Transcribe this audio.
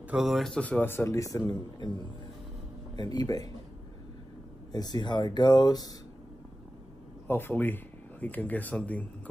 Todo esto se va a hacer listo en eBay and see how it goes. Hopefully we can get something.